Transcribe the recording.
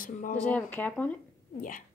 Does it have a cap on it? Yeah.